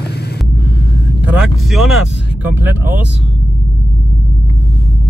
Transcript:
Traktionas komplett aus.